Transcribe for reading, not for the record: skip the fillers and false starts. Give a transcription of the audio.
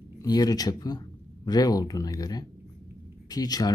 Yarıçapı R olduğuna göre pi çarpı